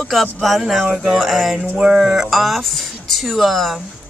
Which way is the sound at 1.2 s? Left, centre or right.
Centre.